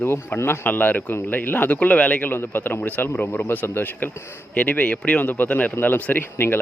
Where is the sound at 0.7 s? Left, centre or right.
Left.